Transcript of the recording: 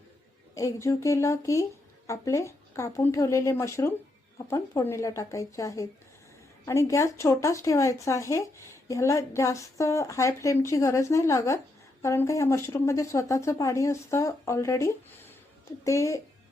एकजीव केलं की आपले कापून ठेवलेले मशरूम आपण फोडणीला टाकायचे आहेत आणि गॅस छोटाच ठेवायचा आहे. ह्याला जास्त हाय फ्लेमची गरज नाही लागत, कारण का ह्या मशरूममध्ये स्वतःचं पाणी असतं ऑलरेडी, ते.